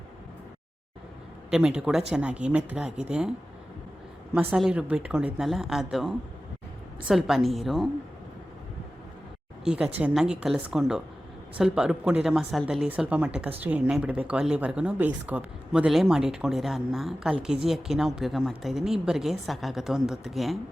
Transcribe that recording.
Tomato ಕೂಡ ಚೆನ್ನಾಗಿ ಮೆತ್ತಗಾಗಿದೆ. ಮಸಾಲೆ ರುಬ್ಬಿಟ್ಕೊಂಡಿದ್ನಲ್ಲ ಅದು, ಸ್ವಲ್ಪ ನೀರು. ಈಗ ಚೆನ್ನಾಗಿ ಕಲಿಸ್ಕೊಂಡು ಸ್ವಲ್ಪ ರುಬ್ಕೊಂಡಿರೋ ಮಸಾಲದಲ್ಲಿ ಸ್ವಲ್ಪ ಮಟ್ಟಕ್ಕಷ್ಟು ಎಣ್ಣೆ ಬಿಡಬೇಕು. ಅಲ್ಲಿವರೆಗೂ ಬೇಯಿಸ್ಕೋ. ಮೊದಲೇ ಮಾಡಿಟ್ಕೊಂಡಿರೋ ಅನ್ನ, 1/4 kg ಅಕ್ಕಿನ ಉಪಯೋಗ ಮಾಡ್ತಾಯಿದ್ದೀನಿ. ಇಬ್ಬರಿಗೆ ಸಾಕಾಗುತ್ತೆ ಒಂದೊತ್ತಿಗೆ.